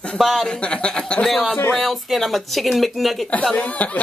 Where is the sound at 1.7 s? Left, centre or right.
Centre.